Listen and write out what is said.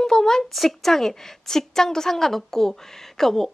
평범한 직장인, 직장도 상관없고, 그러니까 뭐.